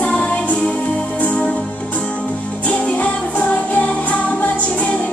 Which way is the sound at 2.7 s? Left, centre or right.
Centre.